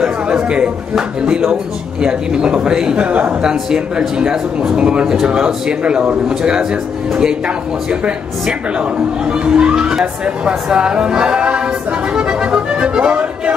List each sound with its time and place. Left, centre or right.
0.3 s speech: right
3.1 s speech: right
3.4 s speech: centre